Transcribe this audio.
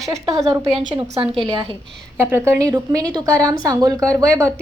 65,000 रुपयांचे नुकसान केले आहे. या प्रकरणी रुक्मिणी तुकाराम सांगोलकर, वय 32.